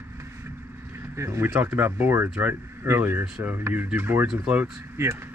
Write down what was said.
Yeah. We talked about boards, right, earlier. So you do boards and floats? Yeah.